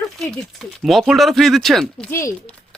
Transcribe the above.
Free দিচ্ছি। Mop হোল্ডারও free দিচ্ছেন? জি।